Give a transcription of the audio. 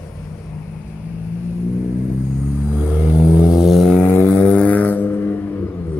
(no speech)